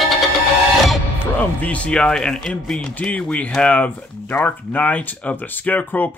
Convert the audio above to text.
From VCI and MBD, we have Dark Knight of the Scarecrow.